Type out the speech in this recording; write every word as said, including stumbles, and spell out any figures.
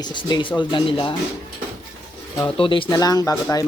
Six days old na nila. So, two days na lang bago tayo.